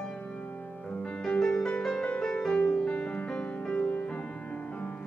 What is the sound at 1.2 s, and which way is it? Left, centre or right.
Music, centre.